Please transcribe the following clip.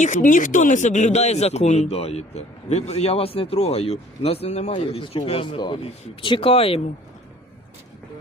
Ніхто не соблюдає Ви не закон. соблюдаєте. Я вас не трогаю. У нас немає військового стану. Чекаємо.